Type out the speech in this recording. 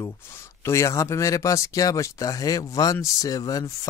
तो यहाँ पे मेरे पास क्या बचता है? 175।